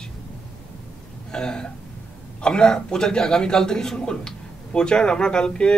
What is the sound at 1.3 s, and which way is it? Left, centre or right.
A man's voice, centre.